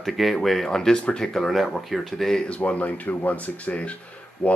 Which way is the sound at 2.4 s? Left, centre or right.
Left.